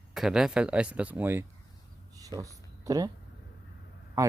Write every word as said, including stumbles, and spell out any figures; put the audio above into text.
Krefeld, a jestem teraz u mojej siostry.